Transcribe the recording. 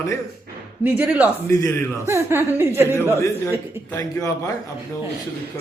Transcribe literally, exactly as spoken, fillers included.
মানে নিজেরই লস। নিজেরই লস। নিজেরই loss. Thank you আপা, আপনিও সুযোগ।